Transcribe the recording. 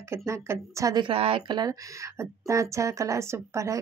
कितना अच्छा दिख रहा है कलर, इतना अच्छा कलर सुपर है।